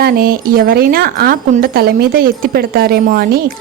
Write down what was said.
అలానే ఎవరైనా ఆ కుండ తల మీద ఎత్తి పెడతారేమో అని.